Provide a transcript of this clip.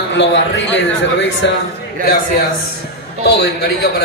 Los barriles de cerveza, gracias. Todo en cariño para.